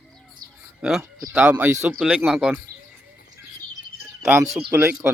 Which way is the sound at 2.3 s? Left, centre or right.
Centre.